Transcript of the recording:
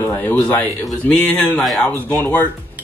Like, it was me and him. Like, I was going to work.